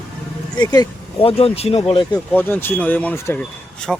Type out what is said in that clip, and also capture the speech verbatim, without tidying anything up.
একে কজন চিনো বলো, একে কজন চিনো এই মানুষটাকে? সব।